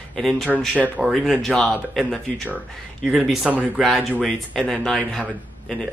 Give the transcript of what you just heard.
an internship, or even a job in the future. You're going to be someone who graduates and then not even have a